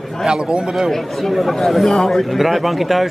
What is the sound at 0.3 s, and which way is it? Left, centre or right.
Speech, right.